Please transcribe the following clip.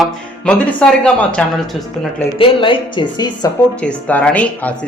మొదటిసారిగా మా ఛానల్ చూస్తున్నట్లయితే లైక్ చేసి సపోర్ట్ చేస్తారని ఆశిస్తున్నాను.